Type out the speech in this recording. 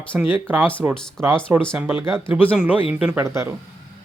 Option A cross roads. Cross road సింబల్గా త్రిభుజంలో ఇంటూని పెడతారు.